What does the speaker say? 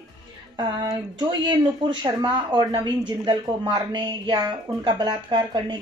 जो ये नुपुर शर्मा और नवीन जिंदल को मारने या उनका बलात्कार करने।